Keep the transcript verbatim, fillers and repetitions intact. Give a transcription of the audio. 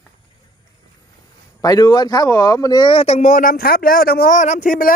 ไปดูกันครับผมวันนี้แตงโมนำทัพแล้วแตงโมนำทีมไปแล้ว